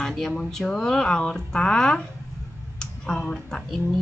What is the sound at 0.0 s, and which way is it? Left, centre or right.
Speech, centre.